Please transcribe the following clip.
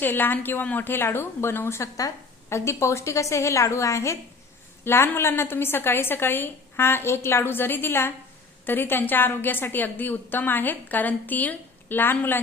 लहान किंवा मोठे लाडू बनवू शकतात. अगदी पौष्टिक असे हे लाडू आहेत. लहान मुलांना तुम्ही सकाळी सकाळी हा एक लाडू जरी दिला तरी त्यांच्या आरोग्यासाठी अगदी उत्तम आहेत, कारण तीळ लहान मुलांच्या.